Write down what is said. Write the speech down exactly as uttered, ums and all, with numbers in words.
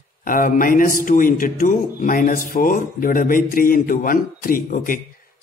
Minus two into two minus four divided by three into one three. Okay.